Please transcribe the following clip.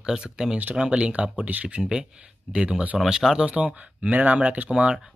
कर सकते हैं। मैं इंस्टाग्राम का लिंक आपको डिस्क्रिप्शन पे दे दूंगा। सो नमस्कार दोस्तों, मेरा नाम है राकेश कुमार।